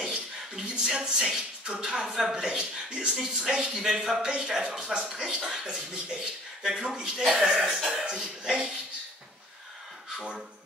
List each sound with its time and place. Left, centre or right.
0.0 s a sound: centre
1.8 s a man's voice: right
7.5 s music: centre
7.9 s a man's voice: right